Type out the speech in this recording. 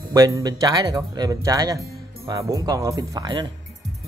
Bên trái này các bác, đây bên trái nha. Và 4 con ở bên phải nữa này.